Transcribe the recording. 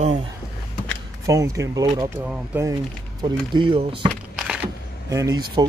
Phone's getting blowed out the thing for these deals. And these folks.